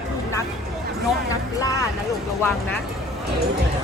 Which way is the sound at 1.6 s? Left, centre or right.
Centre.